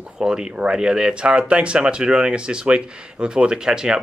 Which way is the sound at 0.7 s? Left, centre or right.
Centre.